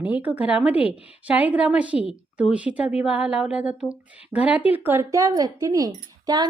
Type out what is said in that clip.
अनेक घरामध्ये शाळीग्रामाशी तुळशीचा विवाह लावला जातो. घरातील कर्त्या व्यक्तीने त्या.